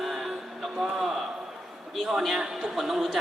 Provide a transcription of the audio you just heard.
แล้วก็ ยี่ห้อเนี้ยทุกคนต้องรู้จัก